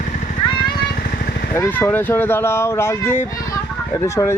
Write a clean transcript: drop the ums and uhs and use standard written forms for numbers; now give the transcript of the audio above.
একটু সরে সরে দাঁড়াও রাজদীপ, একটু সরে।